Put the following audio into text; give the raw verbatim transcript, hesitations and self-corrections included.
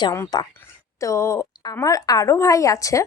টুম্পা। তো আমার আরও ভাই আছে।